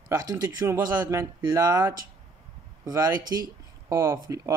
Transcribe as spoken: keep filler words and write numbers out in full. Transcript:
راح تنتج شنو؟ بواسطة من؟ Large variety of.